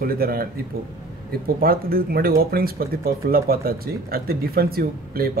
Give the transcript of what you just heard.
சொல்லித்தரேன். இப்போ பார்த்ததுக்கு முன்னாடி ஓப்பனிங்ஸ் பற்றி ஃபுல்லாக பார்த்தாச்சு. அடுத்து டிஃபென்சிவ் ப்ளே.